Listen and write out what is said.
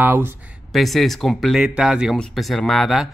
PCs completas, digamos PC armada.